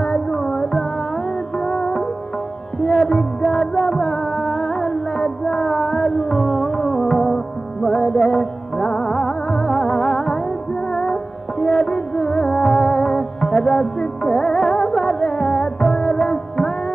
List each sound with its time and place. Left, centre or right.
0.0 s carnatic music: centre
1.6 s music: centre
3.1 s music: centre